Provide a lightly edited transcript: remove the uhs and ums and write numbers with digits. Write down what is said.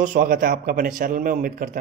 स्वागत है आपका अपने चैनल में। उम्मीद करते हैं।